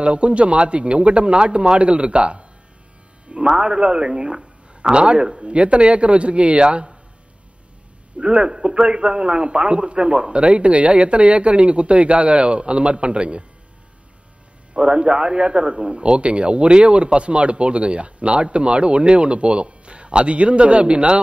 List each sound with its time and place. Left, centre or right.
0.0 s a man's voice: right
8.2 s a man's voice: right
14.7 s a man's voice: right